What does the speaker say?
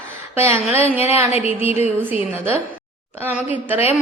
അപ്പോൾ ഞങ്ങൾ ഇങ്ങനെയാണ് രീതിയിൽ യൂസ് ചെയ്യുന്നത്. അപ്പോൾ നമുക്ക് ഇത്രയും.